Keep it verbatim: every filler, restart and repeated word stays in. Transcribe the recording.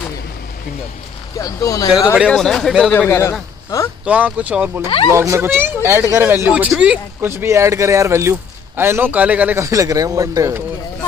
क्यों नहीं आती? क्या दो ना। तेरा तो बढ़िया फोन है, मेरा तो बेकार है ना। हाँ? तो हाँ कुछ और बोलो ब्लॉग में, कुछ ऐड करें वैल्यू, कुछ भी कुछ भी ऐड करें यार value. I know काले काले काफी लग रहे हैं बट।